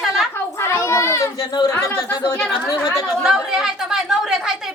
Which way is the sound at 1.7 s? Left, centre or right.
Left.